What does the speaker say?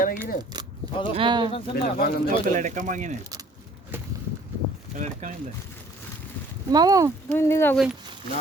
মামু, তুঁই ইন্দি যাও গই।